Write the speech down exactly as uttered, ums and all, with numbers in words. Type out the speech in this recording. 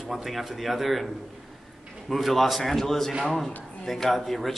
One thing after the other, and moved to Los Angeles, you know, and then got the original.